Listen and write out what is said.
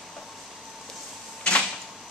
(no speech)